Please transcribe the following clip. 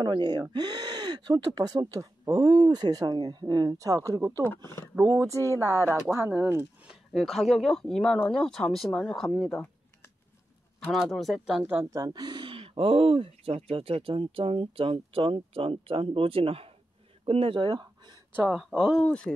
원이에요. 손톱 봐, 손톱. 어우, 세상에. 예. 자, 그리고 또 로지나라고 하는, 예, 가격이요? 2만원이요? 잠시만요. 갑니다. 하나, 둘, 셋, 짠, 짠, 짠. 어우, 짜짜짜짠, 짠, 짠, 짠, 짠, 짠. 로지나. 끝내줘요. 자, 어우, 세상에.